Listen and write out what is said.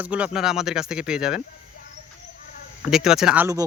গাছগুলো আপনারা আমাদের কাছ থেকে পেয়ে যাবেন। দেখতে পাচ্ছেন আলু।